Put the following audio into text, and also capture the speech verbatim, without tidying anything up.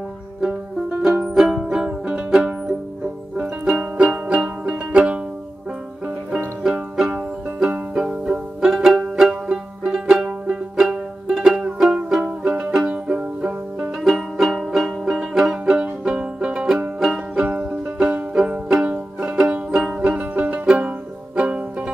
(no speech)